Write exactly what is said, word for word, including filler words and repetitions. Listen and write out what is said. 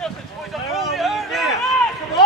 Where are we now?